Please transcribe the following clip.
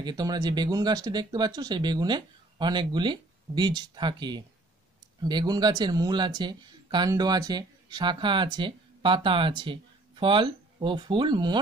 তোমরা যে বেগুন গাছটি দেখতে পাচ্ছ সেই বেগুনে অনেকগুলি বীজ থাকে। বেগুন গাছের মূল আছে, কাণ্ড আছে, শাখা আছে, পাতা আছে, ফল ও ফুল মোট।